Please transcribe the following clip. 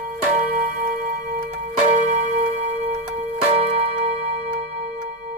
(no speech)